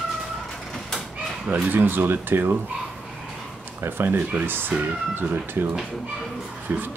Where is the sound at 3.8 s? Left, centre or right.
Right.